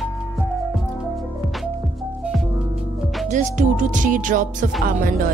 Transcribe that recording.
Just 2 to 3 drops of almond oil.